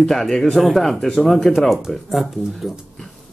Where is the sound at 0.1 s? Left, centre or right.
Centre.